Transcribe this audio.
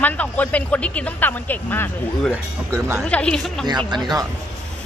มันสองคนเป็นคนที่กินส้มตำมันเก่งมากเลย หูอื้อเลยเอาเกลือน้ำลาย ผู้ชายที่กินส้มตำ นี่ครับ เก่งมาก อันนี้ก็